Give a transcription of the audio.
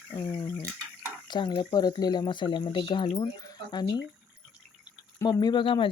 चांगल्या परतलेल्या मसाल्यामध्ये घालून. आणि मम्मी बघा माझी.